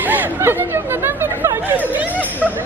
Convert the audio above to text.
Ben de diyorum neden beni fark etmiyor?